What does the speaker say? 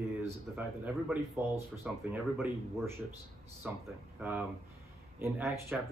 Is the fact that everybody falls for something, everybody worships something. In Acts chapter